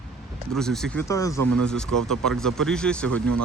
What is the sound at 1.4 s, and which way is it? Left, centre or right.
Speech, right.